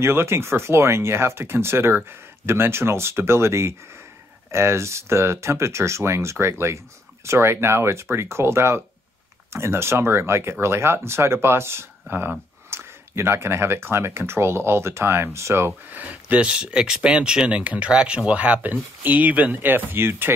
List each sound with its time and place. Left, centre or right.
0.0 s speech: right
15.9 s speech: right